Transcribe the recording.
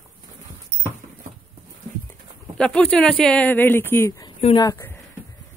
Zapustil nas je veliki junak.